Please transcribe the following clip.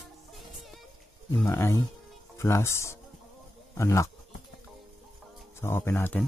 MI Flash Unlock. So open natin.